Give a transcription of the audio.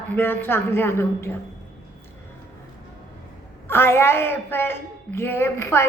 बातम्या चांगल्या नव्हत्या. IIFL, JM.